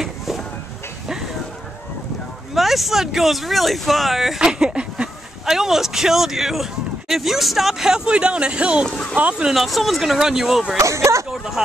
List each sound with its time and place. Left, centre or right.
2.5 s speech: centre
5.4 s speech: centre
9.6 s speech: centre
10.8 s speech: right
11.2 s speech: centre